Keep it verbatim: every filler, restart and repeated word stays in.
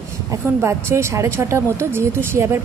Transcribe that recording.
এখন বাজছে ওই সাড়ে ছটা মতো, যেহেতু শিয়াবের।